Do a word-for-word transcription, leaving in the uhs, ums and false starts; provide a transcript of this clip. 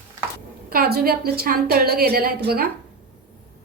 काजू बी आपलं छान तळलं गेलेलं आहेत बघा.